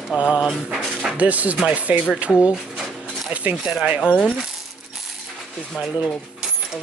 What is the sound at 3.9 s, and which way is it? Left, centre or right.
Speech, centre.